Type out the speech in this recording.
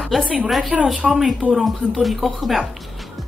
และสิ่งแรกที่เราชอบในตัวรองพื้นตัวนี้ก็คือแบบ